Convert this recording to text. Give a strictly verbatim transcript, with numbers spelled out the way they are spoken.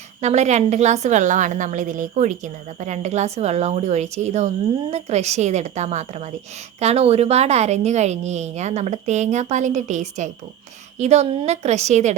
നമ്മൾ രണ്ട് ഗ്ലാസ് വെള്ളമാണ് നമ്മളിതിലേക്ക് ഒഴിക്കുന്നത്. അപ്പോൾ രണ്ട് ഗ്ലാസ് വെള്ളവും കൂടി ഒഴിച്ച് ഇതൊന്ന് ക്രഷ് ചെയ്തെടുത്താൽ മാത്രം മതി. കാരണം ഒരുപാട് അരഞ്ഞു കഴിഞ്ഞ് കഴിഞ്ഞാൽ നമ്മുടെ തേങ്ങാപ്പാലിന്റെ ടേസ്റ്റായി പോകും. ഇതൊന്ന് ക്രഷ് ചെയ്തെടുത്താൽ.